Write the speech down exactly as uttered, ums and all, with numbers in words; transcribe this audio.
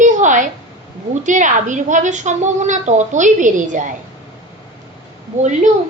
হয়, ভূতের আবির্ভাবের সম্ভাবনা ততই বেড়ে যায়। বললুম।